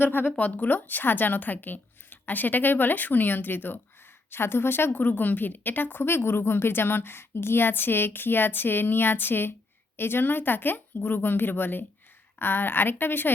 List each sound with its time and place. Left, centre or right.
0.0 s a woman's voice: left
0.3 s a woman's voice: left